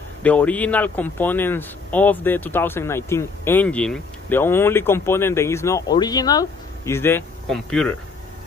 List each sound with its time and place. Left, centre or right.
0.2 s speech: centre